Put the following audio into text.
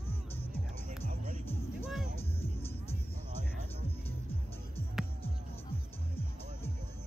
Do I?